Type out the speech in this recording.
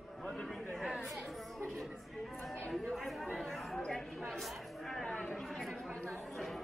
Mothering the head.